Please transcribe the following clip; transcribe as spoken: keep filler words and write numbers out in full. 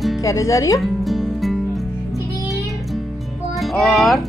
क्या ले जा रही हो? और।